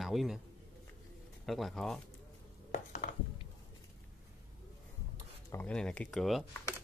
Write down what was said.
Nổi nữa, rất là khó. Còn cái này là cái cửa.